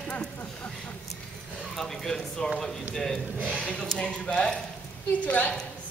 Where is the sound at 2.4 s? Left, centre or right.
Centre.